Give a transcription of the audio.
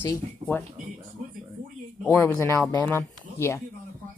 What? Or it was in Alabama. Yeah.